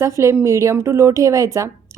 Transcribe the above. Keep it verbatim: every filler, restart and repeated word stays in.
Flame medium to low ठेवायचा.